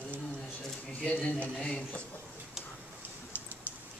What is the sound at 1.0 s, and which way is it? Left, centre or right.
Speech, left.